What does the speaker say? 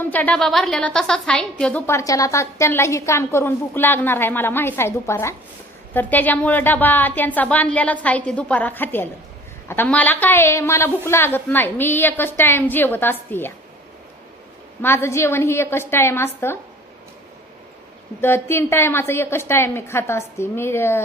तुमच्या डबा भरलेला तसाच आहे, तो दुपारच्याला आता त्यांना ही काम करून भूक लागणार आहे, मला माहित आहे दुपारा, तर त्याच्यामुळं डबा त्यांचा बांधलेलाच आहे, ते दुपारा खात्याला. आता मला काय आहे, मला भूक लागत नाही, मी एकच टाइम जेवत असते या. माझं जेवण ही एकच टाइम असतं, 3 टायमाचं एकच टाइम मी खात असते. मी.